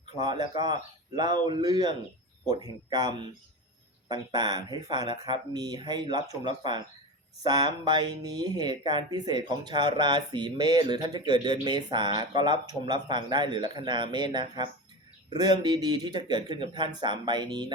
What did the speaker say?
เคราะห์แล้วก็เล่าเรื่องกฎแห่งกรรม ต่างๆ ให้ฟังนะครับ มีให้รับชมรับฟัง3ใบนี้เหตุการณ์พิเศษของชาวราศีเมษหรือท่านจะเกิดเดือนเมษาก็รับชมรับฟังได้หรือลัคนาเมษนะครับ เรื่องดีๆ ที่จะเกิดขึ้นกับท่าน3ใบนี้